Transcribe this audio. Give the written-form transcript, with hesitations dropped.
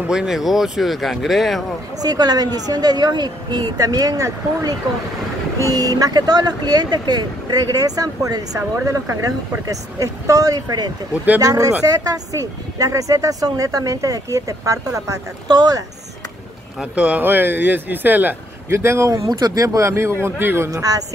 Un buen negocio de cangrejo. Sí, con la bendición de Dios y también al público. Y más que todos los clientes que regresan por el sabor de los cangrejos, porque es todo diferente. Las recetas, sí, las recetas son netamente de aquí, de Te Parto la Pata, todas. A todas. Oye, Isela, yo tengo mucho tiempo de amigo contigo, ¿no? Así.